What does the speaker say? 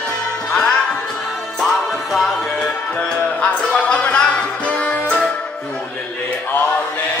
มาละ บางละซาเงยเลยอ่ะทุกคนพร้อมกันนะ ดูเลเลออเล